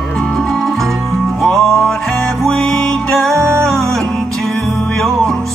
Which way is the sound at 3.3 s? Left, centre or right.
Right.